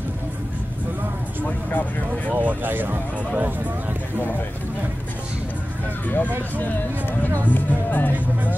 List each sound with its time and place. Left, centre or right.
1.4 s speech: left
2.3 s speech: right
6.0 s speech: left